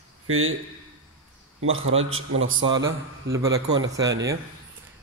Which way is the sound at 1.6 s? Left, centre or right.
Right.